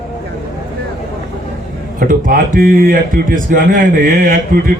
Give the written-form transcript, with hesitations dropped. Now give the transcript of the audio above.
అటు party activities కానీ ఆయన ఏ యాక్టివిటీ.